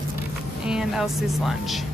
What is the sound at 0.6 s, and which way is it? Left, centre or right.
A woman's voice, centre.